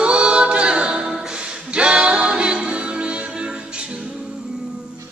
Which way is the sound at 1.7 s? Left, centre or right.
Right.